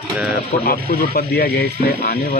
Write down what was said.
आपको जो पद दिया गया है इसमें आने।